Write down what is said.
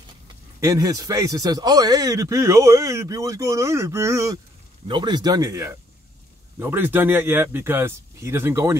In his face, it says, oh, hey, ADP, oh, hey, ADP, what's going on, ADP? Nobody's done it yet. Nobody's done it yet because he doesn't go anywhere.